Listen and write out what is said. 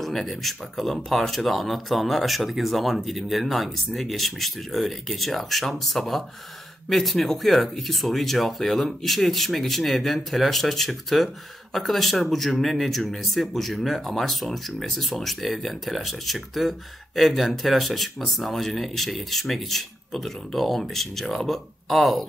Ne demiş bakalım? Parçada anlatılanlar aşağıdaki zaman dilimlerinin hangisinde geçmiştir? Öğle, gece, akşam, sabah. Metni okuyarak iki soruyu cevaplayalım. İşe yetişmek için evden telaşla çıktı. Arkadaşlar bu cümle ne cümlesi? Bu cümle amaç sonuç cümlesi. Sonuçta evden telaşla çıktı. Evden telaşla çıkmasının amacı ne? İşe yetişmek için. Bu durumda 15'in cevabı A oldu.